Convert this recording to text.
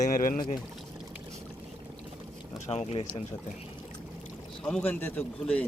মারবেন নাকি? শামুক নিয়ে এসছেন সাথে? শামুক আনতে তো ভুলে।